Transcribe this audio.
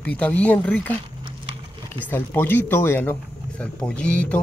Pita bien rica. Aquí está el pollito, véanlo. Está el pollito.